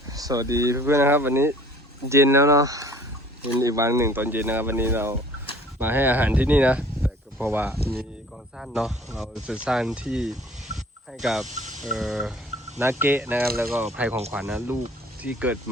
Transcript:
สวัสดีเพื่อนๆนะครับ วันนี้เย็นแล้วเนาะ เป็นอีกวันหนึ่งตอนเย็นนะครับ วันนี้เรา มาให้อาหารที่นี่นะแต่ก็เพราะว่ามีกองสั้นเนาะเราจะสร้างที่ ให้กับ นาเกะนะครับ แล้วก็ไพของขวัญนะลูกที่เกิด